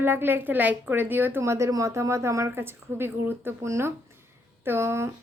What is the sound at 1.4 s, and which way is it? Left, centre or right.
Speech, right.